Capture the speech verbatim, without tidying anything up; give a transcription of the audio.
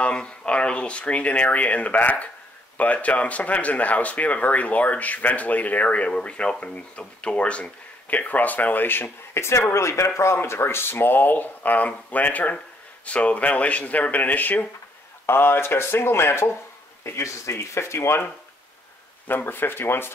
Um, on our little screened-in area in the back, but um, sometimes in the house we have a very large ventilated area where we can open the doors and get cross ventilation. It's never really been a problem. It's a very small um, lantern, so the ventilation's never been an issue. Uh, it's got a single mantle. It uses the fifty-one, number fifty-one.